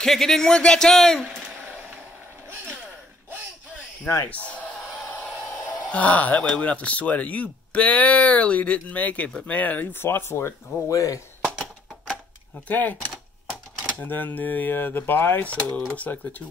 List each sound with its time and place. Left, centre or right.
0.0 s speech: centre
5.9 s speech: left
10.0 s speech: left
10.9 s speech: left
12.6 s speech: left
15.4 s speech: left